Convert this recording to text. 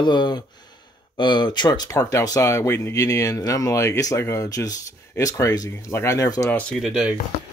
Hella trucks parked outside waiting to get in, and I'm like, it's like it's crazy. Like, I never thought I'd see the day.